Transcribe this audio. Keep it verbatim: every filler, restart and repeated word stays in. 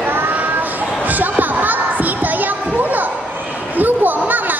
熊宝宝急得要哭了。如果妈妈。